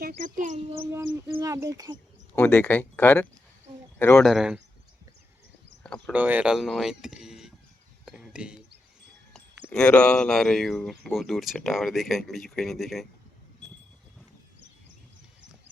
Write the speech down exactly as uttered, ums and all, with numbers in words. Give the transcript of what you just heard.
કાકા, પેલે અહીંયા દેખાય. હું દેખાય ઘર, રોડ હરણ આપણો એરાલનો. અહીંથી અહીંથી એરાલ આ રહ્યું. બહુ દૂર છે, ટાવર દેખાય, બીજું કઈ નહીં દેખાય.